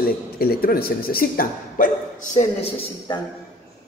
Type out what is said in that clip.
electrones se necesitan? Bueno, se necesitan.